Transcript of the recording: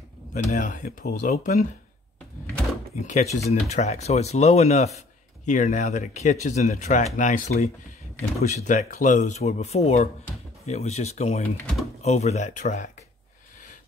But now it pulls open and catches in the track. So it's low enough here now that it catches in the track nicely and pushes that closed, where before it was just going over that track.